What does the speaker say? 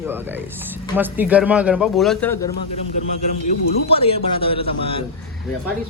જો ગાઈસ, મસ્તી ગરમા ગરમ બોલો છો, ગરમા ગરમ ગરમા ગરમ એવું બોલવું પડે યાર બનાવતા હોય એટલે તમારે. વેપારી.